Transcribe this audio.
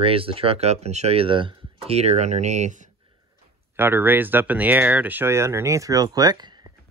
Raise the truck up and show you the heater underneath. Got her raised up in the air to show you underneath real quick.